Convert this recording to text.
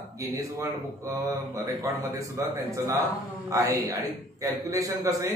Guinness world book record मध्ये सुद्धा त्यांचं नाव आहे. आणि कॅल्क्युलेशन कसे?